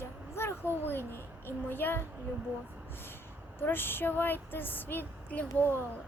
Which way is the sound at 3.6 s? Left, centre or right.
Left.